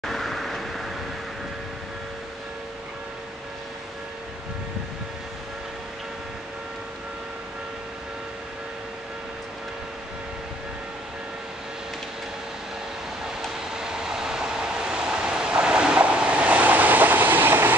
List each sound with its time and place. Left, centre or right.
0.0 s vehicle: centre
13.7 s vehicle: centre; by 17.7 s right